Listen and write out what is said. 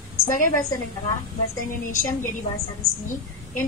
Sebagai bahasa negara, bahasa Indonesia menjadi bahasa resmi yang